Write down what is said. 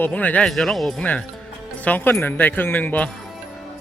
อบมึงหน่อยยายจะลองโอบมึงหน่อยสองคนนั่นได้ครึ่งหนึ่งบ่